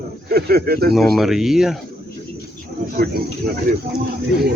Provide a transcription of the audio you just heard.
Номер є.